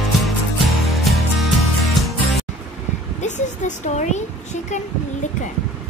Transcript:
This is the story Chicken Licken.